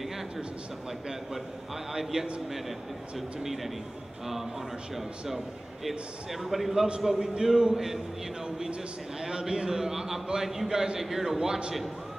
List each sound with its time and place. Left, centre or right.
1.9 s a man's voice: centre
5.9 s a man's voice: centre
9.2 s a man's voice: centre
11.3 s a man's voice: centre